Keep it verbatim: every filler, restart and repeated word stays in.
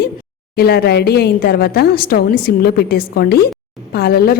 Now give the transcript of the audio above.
ఇలా రెడీ అయిన తర్వాత స్టవ్ని సిమ్లో పెట్టేసుకోండి. పాలల్లో.